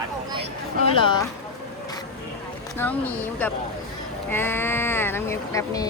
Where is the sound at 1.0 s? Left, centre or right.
Centre.